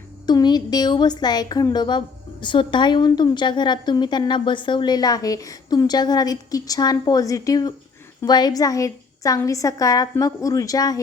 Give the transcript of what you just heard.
तुम्ही देव बसलाय, खंडोबा स्वतः येऊन तुमच्या घरात तुम्ही त्यांना बसवलेलं आहे. तुमच्या घरात इतकी छान पॉझिटिव्ह वाईब्स आहेत, चांगली सकारात्मक ऊर्जा आहे.